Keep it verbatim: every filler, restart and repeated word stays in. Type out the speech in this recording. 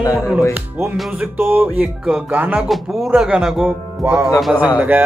वो म्यूजिक तो एक गाना को पूरा गाना को मतलब अमेजिंग लगा।